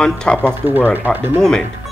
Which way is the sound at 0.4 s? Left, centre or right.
Right.